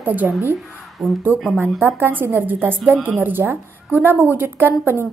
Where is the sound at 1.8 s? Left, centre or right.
Right.